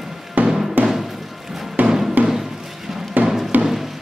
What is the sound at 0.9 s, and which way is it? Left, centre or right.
Music, centre.